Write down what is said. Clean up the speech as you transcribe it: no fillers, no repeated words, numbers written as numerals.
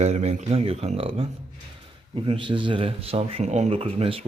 Gayrimenkul'den Gökhan Dal ben. Bugün sizlere Samsun 19 Mayıs.